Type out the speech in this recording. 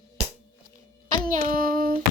안녕.